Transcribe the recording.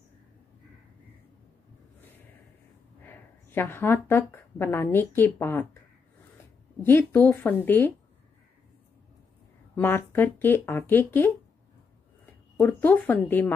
यहाँ तक बनाने के बाद ये दो फंदे मार्कर के आगे के और दो फंदे।